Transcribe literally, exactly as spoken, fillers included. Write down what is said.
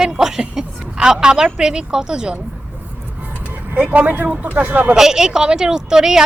করে। আমার প্রেমিক কতজন? এই কমেন্টের উত্তরটা আসলে আমরা এই এই কমেন্টের উত্তরেই।